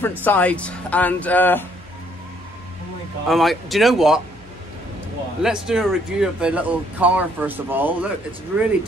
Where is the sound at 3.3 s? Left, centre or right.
Centre.